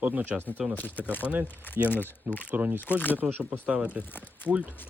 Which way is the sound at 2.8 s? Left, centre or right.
Left.